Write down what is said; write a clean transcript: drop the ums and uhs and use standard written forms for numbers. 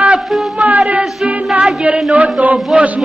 Αφού μ' αρέσει να γερνώ τον κόσμο.